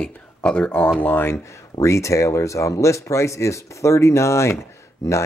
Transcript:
Other online retailers. List price is $39.99.